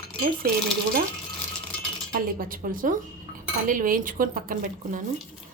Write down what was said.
Same ఇది కూడా పల్లీ పచ్చి పులుసు. పల్లీలు వేయించుకొని పక్కన పెట్టుకున్నాను.